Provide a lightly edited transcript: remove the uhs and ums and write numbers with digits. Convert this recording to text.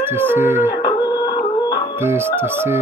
Desde.